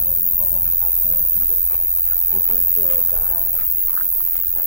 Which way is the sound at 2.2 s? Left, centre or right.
Centre.